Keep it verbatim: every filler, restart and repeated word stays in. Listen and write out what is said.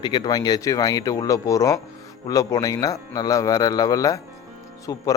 Ticket வாங்கியாச்சு. வாங்கிட்டு உள்ளே போகிறோம். உள்ளே போனீங்கன்னா நல்லா வேறு லெவலில் சூப்பராக.